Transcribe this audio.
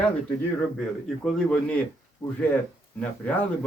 Тоді робили. І коли вони вже напряли.